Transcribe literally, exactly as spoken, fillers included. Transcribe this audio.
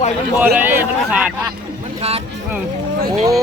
มันบ่ได้มันขาด มันขาด โอ้